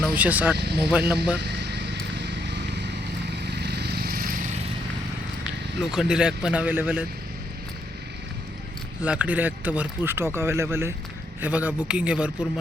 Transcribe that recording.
960 mobile number. लोखंडी rack पण available आहेत. लाकडी रॅक तर भरपूर स्टॉक अवेलेबल आहे. हे बघा, बुकिंग आहे भरपूर.